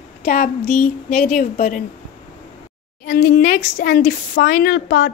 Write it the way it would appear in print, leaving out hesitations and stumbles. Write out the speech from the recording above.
Tap the negative button. And the next and the final part